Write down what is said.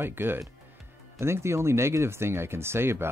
Quite good. I think the only negative thing I can say about